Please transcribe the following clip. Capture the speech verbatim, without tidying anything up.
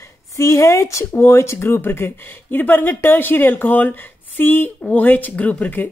CHOH group இருக்கு. இது பாருங்க, tertiary alcohol, COH group இருக்கு.